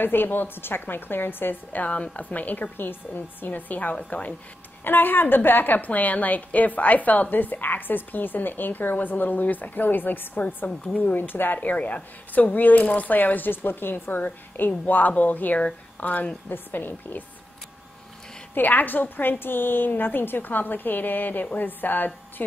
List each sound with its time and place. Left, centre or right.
0.0 s a woman's voice: left
4.8 s a woman's voice: left
16.4 s a woman's voice: left
18.5 s a woman's voice: left